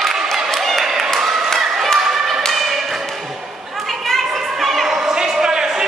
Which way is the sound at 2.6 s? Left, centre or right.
Centre.